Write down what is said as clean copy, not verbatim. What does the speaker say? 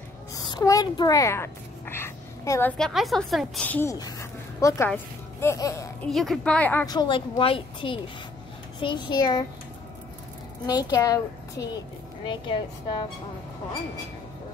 Squidbrat. Hey, let's get myself some teeth. Look, guys, you could buy actual, like, white teeth. See here, make out teeth, make out stuff on the corner.